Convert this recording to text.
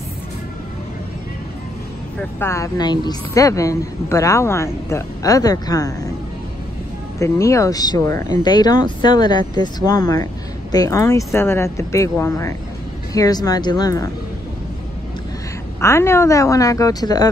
For $5.97, but I want the other kind, the NeoSure, and they don't sell it at this Walmart. They only sell it at the big Walmart. Here's my dilemma. I know that when I go to the